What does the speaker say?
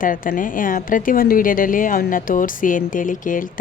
ಇರ್ತಾನೆ. ಪ್ರತಿಯೊಂದು ವಿಡಿಯೋದಲ್ಲಿ ಅವನ್ನ ತೋರಿಸಿ ಅಂತೇಳಿ ಕೇಳ್ತಾ.